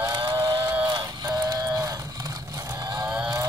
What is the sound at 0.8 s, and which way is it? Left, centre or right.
Livestock, right.